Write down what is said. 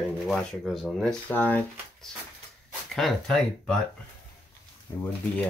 And your washer goes on this side. It's kind of tight, but it would be